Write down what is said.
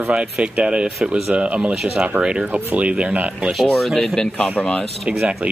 Provide fake data if it was a malicious operator. Hopefully they're not malicious. Or they'd been compromised. Exactly.